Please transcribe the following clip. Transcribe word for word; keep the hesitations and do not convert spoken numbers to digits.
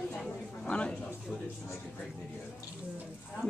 Why don't Enough footage to make a great video.